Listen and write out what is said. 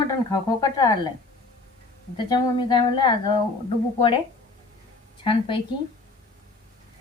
मटण खाऊ खाऊ कटाळा आलाय, त्याच्यामुळे मी काय म्हणलं आज डुबुक वडे छानपैकी.